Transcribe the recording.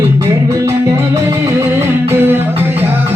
பேர் விளங்க வேண்டும்.